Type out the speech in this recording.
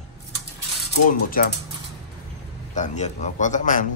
Côn 100. Tản nhiệt của nó quá dã man.